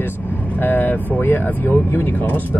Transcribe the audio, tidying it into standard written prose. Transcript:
For you of you and your cars.